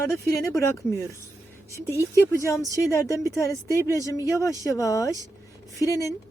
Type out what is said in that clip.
Freni bırakmıyoruz. Şimdi ilk yapacağımız şeylerden bir tanesi debriyajımı yavaş yavaş frenin.